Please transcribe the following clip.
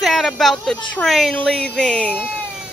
Sad about the train leaving.